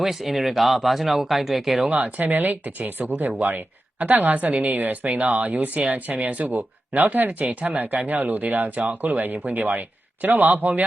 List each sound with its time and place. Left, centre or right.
0.0 s speech: centre
1.9 s speech: right